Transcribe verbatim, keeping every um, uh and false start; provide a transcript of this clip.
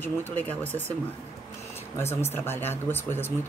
De muito legal essa semana. Nós vamos trabalhar duas coisas muito